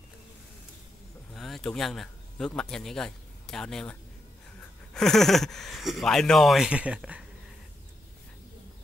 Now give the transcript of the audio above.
Đó, chủ nhân nè, ngước mặt nhìn cái coi. Chào anh em. Vãi nồi.